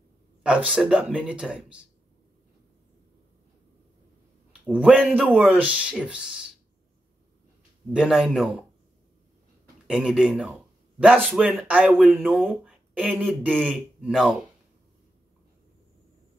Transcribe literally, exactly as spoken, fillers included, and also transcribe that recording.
I've said that many times. When the world shifts, then I know any day now. That's when I will know any day now.